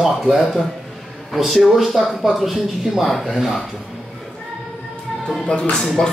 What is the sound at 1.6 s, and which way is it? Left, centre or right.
Speech, centre.